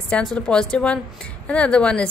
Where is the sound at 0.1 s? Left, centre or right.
Centre.